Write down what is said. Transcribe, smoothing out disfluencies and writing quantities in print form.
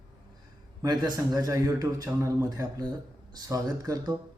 मिळत्या संघाच्या यूट्यूब चॅनलमध्ये आपलं स्वागत करतो.